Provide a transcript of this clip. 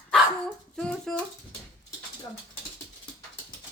શું શું શું?